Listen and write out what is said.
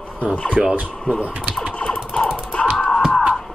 Oh God, what the...